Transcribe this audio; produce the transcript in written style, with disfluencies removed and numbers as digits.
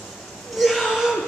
No!